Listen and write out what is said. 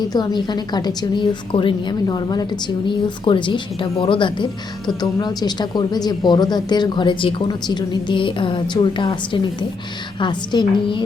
যেহেতু আমি এখানে কাঠের চিরুনি ইউজ করিনি, আমি নর্মাল একটা চিরুনি ইউজ করেছি, সেটা বড় দাঁতের। তো তোমরাও চেষ্টা করবে যে বড় দাঁতের ঘরে যে কোনো চিরুনি দিয়ে চুলটা আঁচড়ে নিতে। আঁচড়ে নিয়ে।